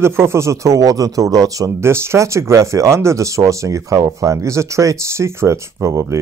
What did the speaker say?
The Professor Thorwaldsson, the stratigraphy under the Svartsengi power plant is a trade secret, probably.